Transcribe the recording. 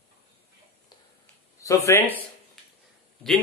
So friends, Jin